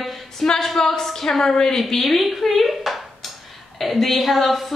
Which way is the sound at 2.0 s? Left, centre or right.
Centre.